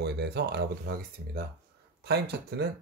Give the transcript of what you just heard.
대해서 알아보도록 하겠습니다. 타임 차트는